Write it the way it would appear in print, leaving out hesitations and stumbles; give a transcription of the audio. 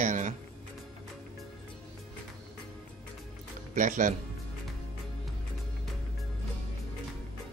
Nữa. Flash lên.